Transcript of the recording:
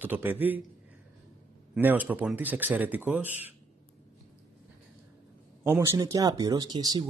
Το παιδί, νέος προπονητής, εξαιρετικός, όμως είναι και άπειρος και σίγουρα.